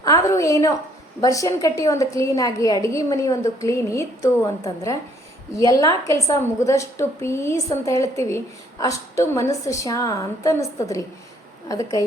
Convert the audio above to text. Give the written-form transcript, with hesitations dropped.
ಆದರೂ ಏನೋ ಬರ್ಷನ್ ಕಟ್ಟಿ ಒಂದು ಕ್ಲೀನಾಗಿ ಅಡುಗೆ ಮನೆ ಒಂದು ಕ್ಲೀನ್ ಇತ್ತು ಅಂತಂದ್ರೆ ಎಲ್ಲ ಕೆಲಸ ಮುಗಿದಷ್ಟು ಪೀಸ್ ಅಂತ ಹೇಳ್ತೀವಿ, ಅಷ್ಟು ಮನಸ್ಸು ಶಾಂತ ಅನ್ನಿಸ್ತದ್ರಿ. ಅದಕ್ಕೆ.